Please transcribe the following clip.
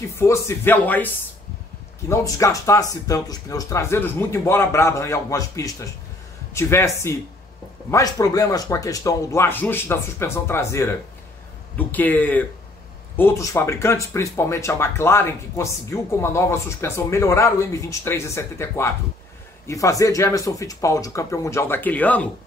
Que fosse veloz, que não desgastasse tanto os pneus traseiros, muito embora a Brabham em algumas pistas tivesse mais problemas com a questão do ajuste da suspensão traseira do que outros fabricantes, principalmente a McLaren, que conseguiu com uma nova suspensão melhorar o M23 e 74 e fazer de Emerson Fittipaldi o campeão mundial daquele ano.